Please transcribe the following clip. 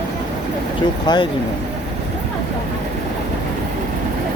쭉 가야지 뭐.